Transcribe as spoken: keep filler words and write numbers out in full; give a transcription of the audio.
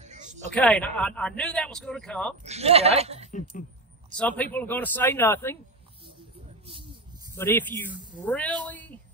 Okay, now I, I knew that was gonna come, okay? Some people are gonna say nothing. But if you really